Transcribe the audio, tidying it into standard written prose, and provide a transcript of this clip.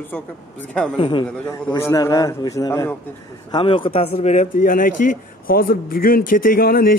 So'kib bizga ham bilinadi. Shunaqa, shunaqa. Hamma yoq tinch bo'lsin. Hamma yoqqa ta'sir beryapti. Yanaki hozir bugun ketagoni.